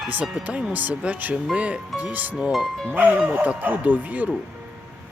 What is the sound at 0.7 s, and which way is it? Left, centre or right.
Speech, right.